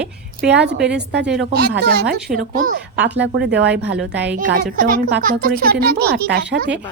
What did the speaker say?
পেঁয়াজ বেরেস্তা যেরকম ভাজা হয় সেরকম পাতলা করে দেওয়াই ভালো, তাই গাজরটাও আমি পাতলা করে কেটে নেবো। আর তার সাথে